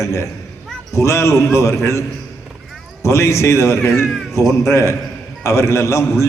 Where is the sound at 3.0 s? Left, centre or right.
Left.